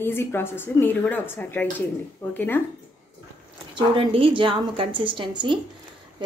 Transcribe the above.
Easy process, మీరు కూడా ఒకసారి ట్రై చేయండి, ఓకేనా? చూడండి జాము కన్సిస్టెన్సీ.